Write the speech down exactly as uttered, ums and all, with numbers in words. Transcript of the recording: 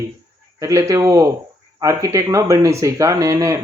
એટલે તેઓ આર્કિટેક્ટ ન બની શક્યા અને એને.